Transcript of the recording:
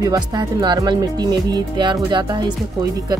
व्यवस्था है तो नॉर्मल मिट्टी में भी तैयार हो जाता है, इसमें कोई दिक्कत।